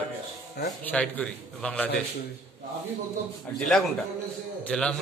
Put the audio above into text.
হ্যাঁ? 60 করি, বাংলাদেশ। আর জেলা কোনটা? জেলা।